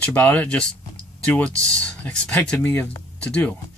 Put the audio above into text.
About it, just do what's expected me to do.